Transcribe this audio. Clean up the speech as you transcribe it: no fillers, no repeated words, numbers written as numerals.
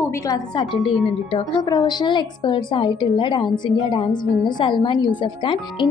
Hobby classes attend ചെയ്യുന്നുണ്ട് കേട്ടോ. അപ്പോൾ പ്രൊഫഷണൽ എക്സ്പേർട്സ് ആയിട്ടുള്ള Dance India Dance winner Salman Yusuf Khan,